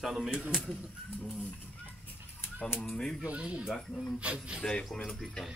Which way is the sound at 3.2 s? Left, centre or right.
Right.